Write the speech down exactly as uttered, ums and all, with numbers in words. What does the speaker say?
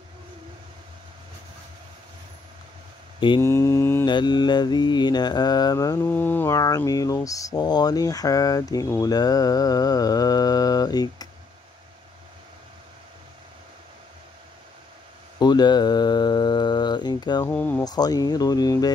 إن الذين آمنوا وعملوا الصالحات أولئك أولئك هم خير البرية.